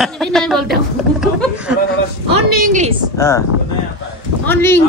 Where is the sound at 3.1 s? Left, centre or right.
Centre.